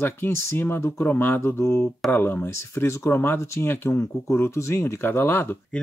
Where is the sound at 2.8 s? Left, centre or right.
Left.